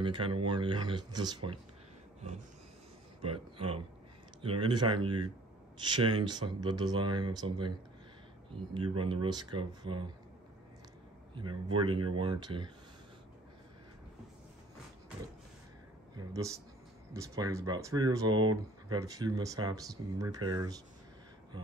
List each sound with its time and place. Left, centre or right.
0.0 s speech: centre
3.2 s a man's voice: right
8.7 s speech: centre
11.3 s speech: centre
16.2 s speech: centre